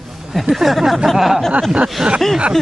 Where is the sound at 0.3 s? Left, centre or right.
Centre.